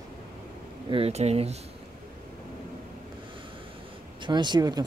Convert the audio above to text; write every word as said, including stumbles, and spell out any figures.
Irritating. Trying to see if I can.